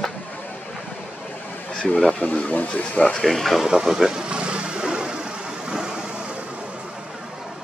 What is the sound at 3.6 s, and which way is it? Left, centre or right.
Speech, centre.